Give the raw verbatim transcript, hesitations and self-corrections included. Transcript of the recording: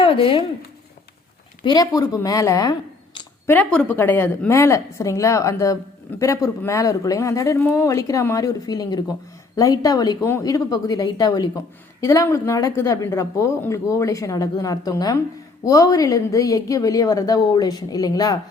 அதாவது பிறப்புறுப்பு மேலே, பிறப்புறுப்பு கிடையாது, மேலே, சரிங்களா? அந்த பிறப்புறுப்பு மேலே இருக்கும் இல்லைங்களா, அந்த இடம் என்னமோ வலிக்கிற மாதிரி ஒரு ஃபீலிங் இருக்கும். லைட்டாக வலிக்கும், இடுப்பு பகுதி லைட்டாக வலிக்கும். இதெல்லாம் உங்களுக்கு நடக்குது அப்படின்றப்போ உங்களுக்கு ஓவுலேஷன் நடக்குதுன்னு அர்த்தங்க. ஓவரிலிருந்து எக்கை வெளியே வர்றதா ஓவுலேஷன் இல்லைங்களா?